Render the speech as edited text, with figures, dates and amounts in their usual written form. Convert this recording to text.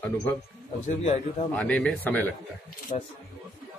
अनुभव आने में समय लगता है। बस।